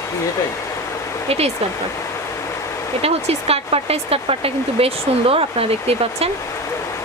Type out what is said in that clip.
এটাই skirt part. এটা হচ্ছে স্কার্ট পার্টটা। স্কার্ট পার্টটা কিন্তু বেশ সুন্দর, আপনারা দেখতেই পাচ্ছেন।